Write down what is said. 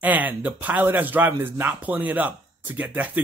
And the pilot that's driving is not pulling it up to get that thing.